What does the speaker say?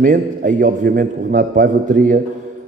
Aí obviamente o Renato Paiva teria